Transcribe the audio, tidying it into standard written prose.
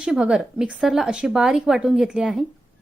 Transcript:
भगर मिक्सरला अशी बारीक वाटून घेतली आहे.